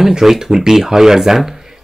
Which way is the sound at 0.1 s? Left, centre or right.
Centre.